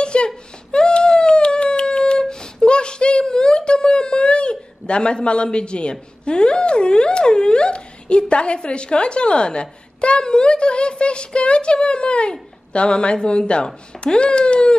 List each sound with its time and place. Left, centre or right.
0.0 s whimper: left
0.7 s a sound: left
8.6 s a child's voice: left